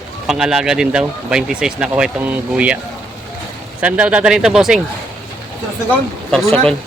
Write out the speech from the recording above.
Pangalaga din daw. 26 na kuha itong guya. Saan daw dadalhin ito, bossing? Sorsogon. Sorsogon.